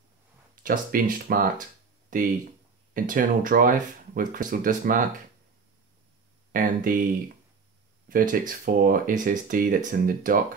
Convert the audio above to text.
Just benchmarked the internal drive with CrystalDiskMark and the Vertex 4 SSD that's in the dock.